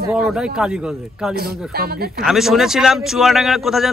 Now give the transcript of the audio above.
বড়টাই কালীগঞ্জে, কালীগঞ্জের সব ডিস্ট্রিক্ট। আমি শুনেছিলাম চুয়াডাঙ্গার কোথা যেন।